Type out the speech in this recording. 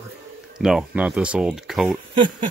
No, not this old coat.